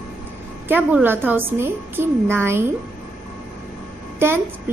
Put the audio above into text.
क्या बोल रहा था उसने कि 9 10th।